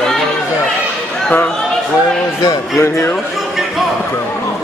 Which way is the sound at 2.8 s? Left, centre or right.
Left.